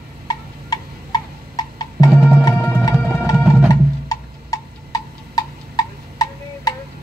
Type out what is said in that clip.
(no speech)